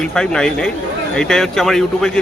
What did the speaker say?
5598। এইটাই হচ্ছে আমার ইউটিউবে গিয়ে।